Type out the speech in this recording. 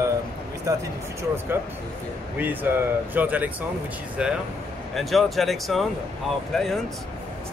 We started in Futuroscope with George Alexandre, which is there. And George Alexandre, our client,